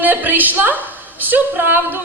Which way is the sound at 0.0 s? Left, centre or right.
Right.